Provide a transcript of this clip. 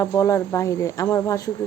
বলার বাইরে। আমার ভাসুর।